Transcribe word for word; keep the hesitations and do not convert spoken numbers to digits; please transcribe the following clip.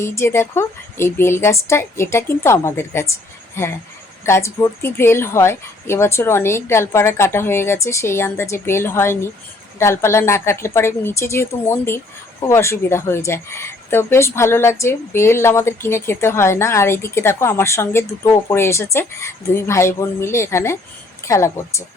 এই যে দেখো এই বেল গাছটা, এটা কিন্তু আমাদের গাছ। হ্যাঁ, গাছ ভর্তি বেল হয়। এবছর অনেক ডালপালা কাটা হয়ে গেছে, সেই আন্দাজে বেল হয়নি। ডালপালা না কাটলে পারে নিচে যেহেতু মন্দির, খুব অসুবিধা হয়ে যায়। তো বেশ ভালো লাগছে, বেল আমাদের কিনে খেতে হয় না। আর এইদিকে দেখো আমার সঙ্গে দুটো ওপরে এসেছে, দুই ভাই বোন মিলে এখানে খেলা করছে।